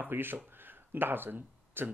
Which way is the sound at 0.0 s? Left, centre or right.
Right.